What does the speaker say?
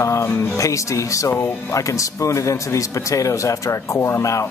pasty, so I can spoon it into these potatoes after I core them out.